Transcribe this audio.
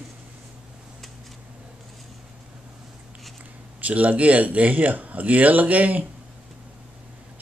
Tsilagi agehia, agiyelage.